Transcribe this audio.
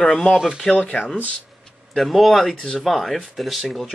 A mob of Killa Kans, they're more likely to survive than a single